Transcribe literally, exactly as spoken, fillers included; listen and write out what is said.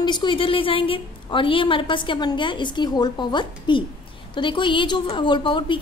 हम इसको इधर ले जाएंगे और ये हमारे पास क्या बन गया, इसकी whole power P। तो देखो ये जो whole power P।